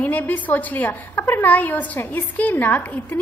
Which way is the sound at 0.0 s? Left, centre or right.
Left.